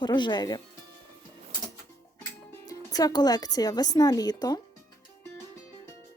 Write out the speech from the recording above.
Рожеві. Ця колекція весна-літо.